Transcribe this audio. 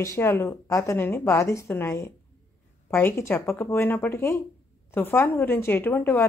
విషయాలు అతనిని బాధిస్తున్నాయి. పైకి చెప్పకపోయినప్పటికీ తుఫాన్ గురించి ఎటువంటి